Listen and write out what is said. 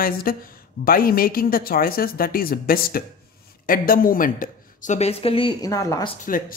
By making the choices that is best at the moment. So basically in our last